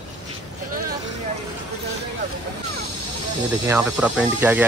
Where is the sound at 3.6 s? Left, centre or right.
Centre.